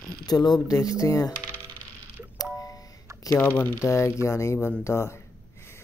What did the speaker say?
चलो अब देखते हैं क्या बनता है क्या नहीं बनता।